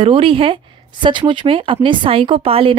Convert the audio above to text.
ज़रूरी है सचमुच में अपने साईं को पा लेना।